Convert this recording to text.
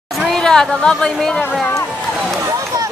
Rita, the lovely Rita Ray.